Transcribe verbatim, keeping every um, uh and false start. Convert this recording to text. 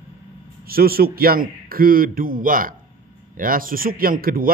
Susuk yang kedua. Ya, susuk yang kedua.